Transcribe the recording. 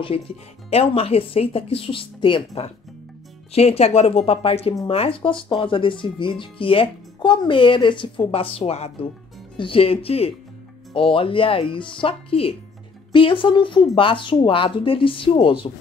Gente, é uma receita que sustenta. Gente, agora eu vou para a parte mais gostosa desse vídeo, que é comer esse fubá suado. Gente, olha isso aqui. Pensa num fubá suado delicioso.